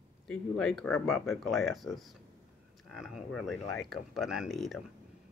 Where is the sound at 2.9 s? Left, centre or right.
Centre.